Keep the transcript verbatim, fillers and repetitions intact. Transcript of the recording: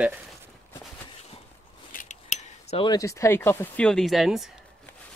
So I want to just take off a few of these ends.